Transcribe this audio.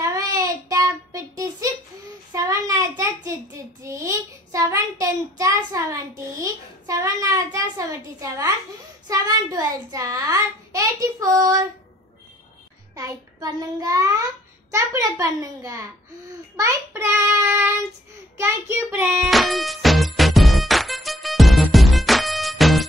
7 8 56, 7 9 63, 7 10 70, 7 9 77, 7 12 84. Like பண்ணுங்க, subscribe பண்ணுங்க. Bye friends, thank you friends.